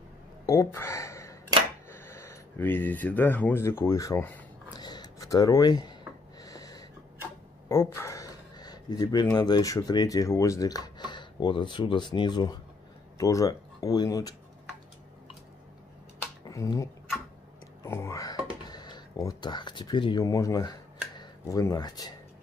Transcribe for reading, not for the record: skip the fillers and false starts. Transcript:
Оп. Видите, да, гвоздик вышел. Второй. Оп. И теперь надо еще третий гвоздик вот отсюда снизу тоже вынуть. Ну, вот так. Теперь ее можно вынать.